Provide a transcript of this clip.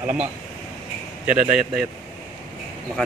Alamak, tiada diet-diet. Makan.